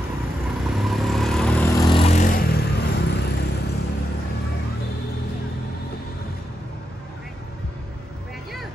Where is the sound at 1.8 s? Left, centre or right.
Left.